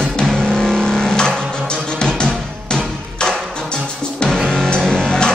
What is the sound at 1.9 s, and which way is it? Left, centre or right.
Music, left.